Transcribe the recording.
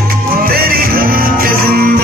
तेरी।